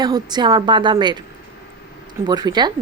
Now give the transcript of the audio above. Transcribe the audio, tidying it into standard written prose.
হচ্ছে আমার বাদামের বরফিটা।